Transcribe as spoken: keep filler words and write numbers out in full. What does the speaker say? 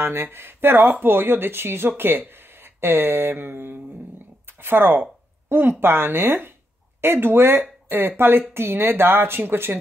Però poi ho deciso che ehm, farò un pane e due eh, palettine da cinquecento.